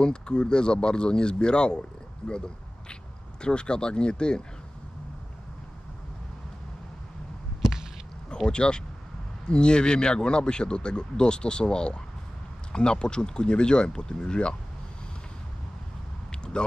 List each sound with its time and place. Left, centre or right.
0.0 s speech: left
3.4 s speech: left
8.5 s speech: left
16.5 s speech: left